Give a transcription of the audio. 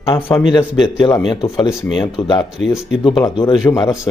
A família SBT lamenta o falecimento da atriz e dubladora Gilmara Santos.